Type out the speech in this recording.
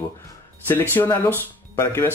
Selecciónalos para que veas.